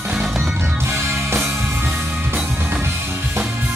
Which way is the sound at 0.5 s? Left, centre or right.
Right.